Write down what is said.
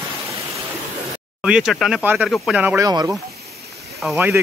अब ये चट्टाने पार करके ऊपर जाना पड़ेगा हमारे को। अब वहीं देख।